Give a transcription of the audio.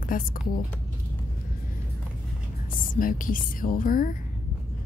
That's cool. Smoky silver.